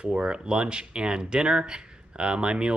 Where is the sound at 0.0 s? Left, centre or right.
Right.